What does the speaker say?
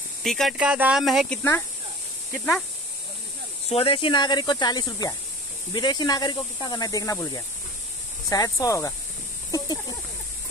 Ticket का दाम है कितना? कितना? स्वदेशी नागरिक को 40 रुपया, विदेशी नागरिक को कितना था मैं देखना भूल गया, शायद 100 होगा।